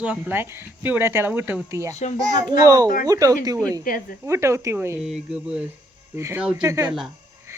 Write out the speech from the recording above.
झोपलाय पिवड्या, त्याला उठवती या. शंभू हात ओ उठवती वय, उठवती वय. ए ग बस, तू चावचीन त्याला.